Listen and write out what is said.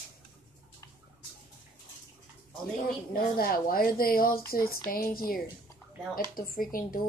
You don't know that. Why are they all just staying here? Now, at the freaking door?